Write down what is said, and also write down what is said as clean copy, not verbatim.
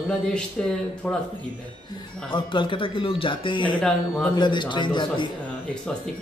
बांग्लादेश से थोड़ा करीब है। और कलकत्ता के लोग जाते हैं, बांग्लादेश ट्रेन जाती है। 180।